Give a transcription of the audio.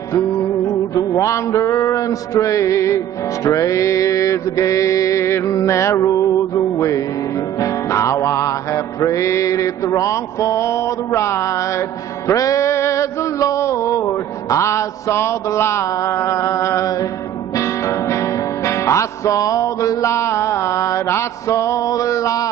Fool to wander and stray. Straight is the gate and narrow's the way. Now I have traded the wrong for the right. Praise the Lord, I saw the light. I saw the light, I saw the light.